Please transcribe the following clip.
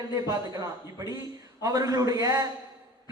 இருந்தே பார்த்துக்கலாம். இப்படி அவர்களுடைய